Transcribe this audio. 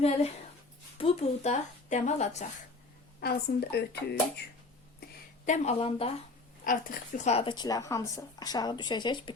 Deməli, bu burada dəm alacaq. Ağzını da örtük. Dəm alanda artıq yuxarıdakılar hamısı aşağı düşəcək.